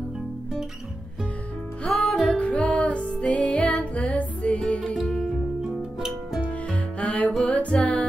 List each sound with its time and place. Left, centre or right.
1.9 s music: left
5.6 s music: centre
6.7 s music: left